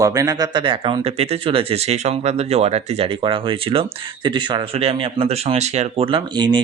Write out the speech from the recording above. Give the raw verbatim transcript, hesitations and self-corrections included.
কবে নাগাদ তার অ্যাকাউন্টে পেতে চলেছে, সেই সংক্রান্ত যে অর্ডারটি জারি করা হয়েছিল সেটি সরাসরি আমি আপনাদের সঙ্গে শেয়ার করলাম। এই নিয়ে।